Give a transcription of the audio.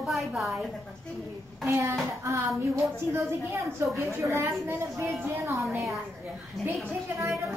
Bye-bye. And you won't see those again, so get your last minute bids in on that. Big ticket items.